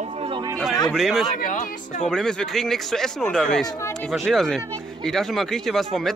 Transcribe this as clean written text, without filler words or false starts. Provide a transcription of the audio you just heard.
Das Problem ist, wir kriegen nichts zu essen unterwegs. Ich verstehe das nicht. Ich dachte, man kriegt hier was vom